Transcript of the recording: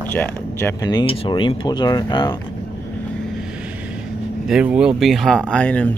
Japanese or imports are out, there will be hot items.